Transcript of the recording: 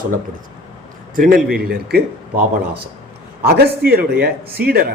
சொல்லப்படுது. திருநெல்வேலியில் இருக்கு பாபநாசம். அகஸ்தியருடைய சீடரான